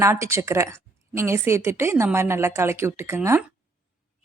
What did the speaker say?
நாட்டு சர்க்கரை நீங்கள் சேர்த்துட்டு இந்த மாதிரி நல்லா கலக்கி விட்டுக்குங்க.